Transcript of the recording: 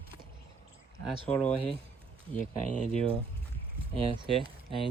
આ છોડવો છે એક અહીંયા રહ્યો, અહીંયા છે, અહીંયા.